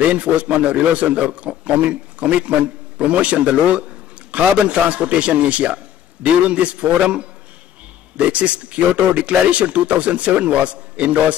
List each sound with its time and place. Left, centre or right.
0.1 s speech: right
8.3 s speech: right